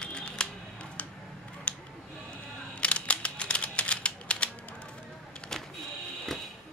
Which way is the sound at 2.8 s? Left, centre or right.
Left.